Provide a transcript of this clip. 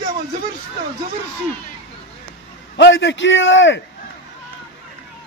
Idemo, završi to, završi! Ajde, Kile!